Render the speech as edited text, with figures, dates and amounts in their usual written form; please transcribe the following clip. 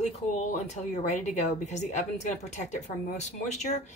Cool until you're ready to go, because the oven's going to protect it from most moisture.